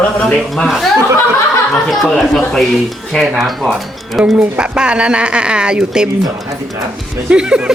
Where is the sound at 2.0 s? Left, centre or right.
Centre.